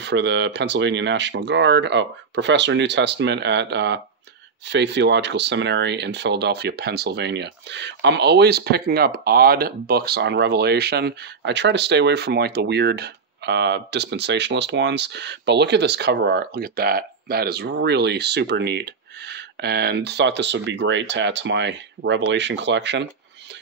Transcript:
For the Pennsylvania National Guard. Oh, Professor of New Testament at Faith Theological Seminary in Philadelphia, Pennsylvania. I'm always picking up odd books on Revelation. I try to stay away from like the weird dispensationalist ones, but look at this cover art. Look at that. That is really super neat. And thought this would be great to add to my Revelation collection.